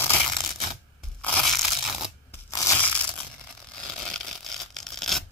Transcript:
(no speech)